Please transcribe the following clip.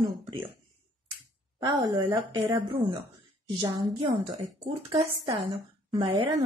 Manubrio. Paolo era bruno, Jean biondo e Kurt castano, ma erano.